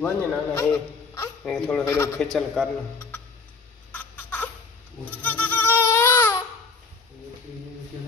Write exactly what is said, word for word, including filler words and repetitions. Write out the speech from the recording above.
वञ ना ना हे थोड़ो हेॾो खेचल करना।